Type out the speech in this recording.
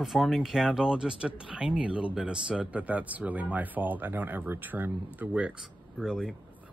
Performing candle, just a tiny little bit of soot, but that's really my fault. I don't ever trim the wicks, really.